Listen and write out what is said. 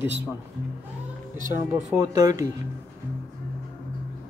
This one. It's around about 4:30.